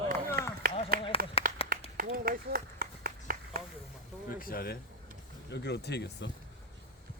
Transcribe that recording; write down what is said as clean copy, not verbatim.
왜 이렇게 잘해? 여기를 어떻게 이겼어?